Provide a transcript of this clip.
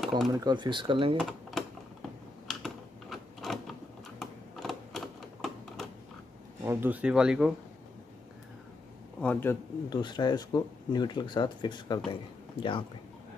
Common coil fix कर लेंगे। और दूसरी वाली को और जो दूसरा है उसको न्यूट्रल के साथ फिक्स कर देंगे यहाँ पे।